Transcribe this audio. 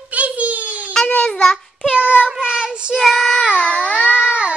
Daisy! And this is the Pillow Pet Show!